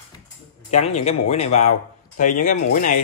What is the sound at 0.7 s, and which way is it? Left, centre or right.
Speech, centre.